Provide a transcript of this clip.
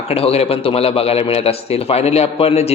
माकडं वगैरे पण तुम्हाला बघायला मिळत असतील. फायनली आपण.